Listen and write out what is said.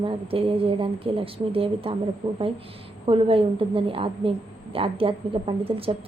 మనకు తెలియజేయడానికి లక్ష్మీదేవి తామర పువ్వుపై కొలువై ఉంటుందని ఆధ్యాత్మిక పండితులు చెప్తున్నారు.